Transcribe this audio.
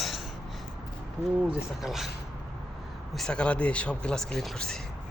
ও যে সাকালা, ওই সাকালা দিয়ে সব গ্লাস ক্লিন করছি।